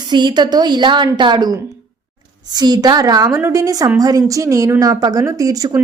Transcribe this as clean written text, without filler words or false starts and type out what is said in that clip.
సీతతో ఇలా అంటాడు. సీత, రావణుడిని సంహరించి నేను నా పగను తీర్చుకున్నాను.